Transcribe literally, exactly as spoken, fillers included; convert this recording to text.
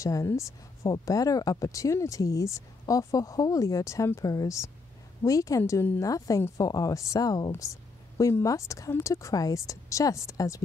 For better opportunities, or for holier tempers. We can do nothing for ourselves. We must come to Christ just as we.